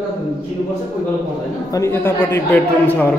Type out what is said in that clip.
अनि यतापट्टि बेडरुम छ।